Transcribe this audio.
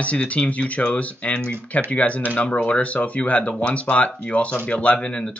See the teams you chose, and we kept you guys in the number order. So if you had the 1 spot, you also have the 11 and the